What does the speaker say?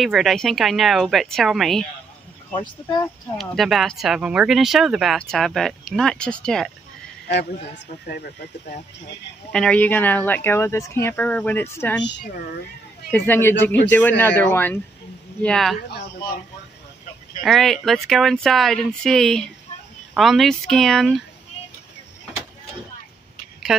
Favorite, I think I know, but tell me. Of course, the bathtub. The bathtub, and we're going to show the bathtub, but not just yet. Everything's my favorite but the bathtub. And are you going to let go of this camper when it's done? Sure. Because then you can do another one. Mm-hmm. Yeah. All right, let's go inside and see. All new skin.